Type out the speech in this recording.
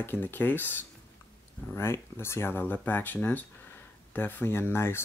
In the case. All right, let's see how the lip action is. Definitely a nice